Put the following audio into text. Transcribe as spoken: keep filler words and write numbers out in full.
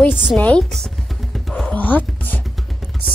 Snakes? What?